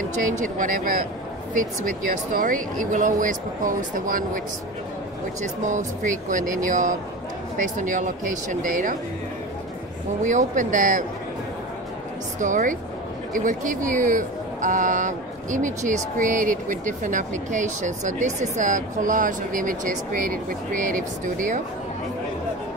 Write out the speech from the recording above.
Change it whatever fits with your story. It will always propose the one which is most frequent based on your location data. When we open the story, it will give you images created with different applications. So this is a collage of images created with Creative Studio.